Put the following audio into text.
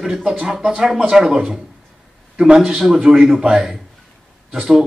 तछाड मछाड गर्छौँ, त्यो मान्छेसँग जोडिनु पाए जस्तो।